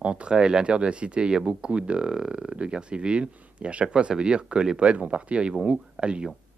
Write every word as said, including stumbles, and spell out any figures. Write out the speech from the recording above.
Entre l'intérieur de la cité, il y a beaucoup de, de guerres civiles. Et à chaque fois, ça veut dire que les poètes vont partir, ils vont où? À Lyon.